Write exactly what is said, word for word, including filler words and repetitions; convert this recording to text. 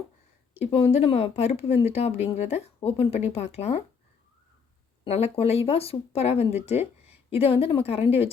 இப்போ வந்து நம்ம பருப்பு வெந்துட்டா அப்படிங்கிறத ஓப்பன் பண்ணி பார்க்கலாம். நல்லா குலைவாக சூப்பராக வந்துட்டு இதை வந்து நம்ம கரண்டி வச்சு.